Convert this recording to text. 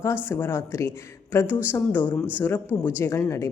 மகா சிவராத்திரி பிரதோஷம் தோறும் சிறப்பு பூஜைகள் நடைபெறும்.